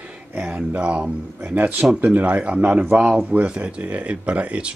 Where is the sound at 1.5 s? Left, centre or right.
Right.